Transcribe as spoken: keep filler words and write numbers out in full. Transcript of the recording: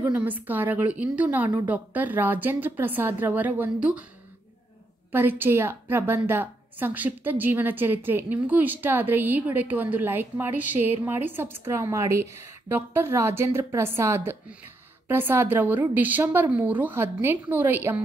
ನಮಸ್ಕಾರಗಳು. ಇಂದು ನಾನು ಡಾಕ್ಟರ್ ರಾಜೇಂದ್ರ ಪ್ರಸಾದ್ ರವರ ಒಂದು ಪರಿಚಯ ಪ್ರಬಂಧ ಸಂಕ್ಷಿಪ್ತ ಜೀವನ ಚರಿತ್ರೆ. ನಿಮಗೂ ಇಷ್ಟ ಆದರೆ ಈ ವಿಡಿಯೋಕ್ಕೆ ಒಂದು ಲೈಕ್ ಮಾಡಿ, ಶೇರ್ ಮಾಡಿ, ಸಬ್ಸ್ಕ್ರೈಬ್ ಮಾಡಿ. ಡಾಕ್ಟರ್ ರಾಜೇಂದ್ರ ಪ್ರಸಾದ್ ಪ್ರಸಾದ್ ರವರು ಡಿಸೆಂಬರ್ ಮೂರು ಹದಿನೆಂಟುನೂರ.